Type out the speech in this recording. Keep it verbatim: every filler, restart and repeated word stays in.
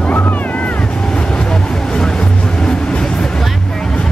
It's the blackberry.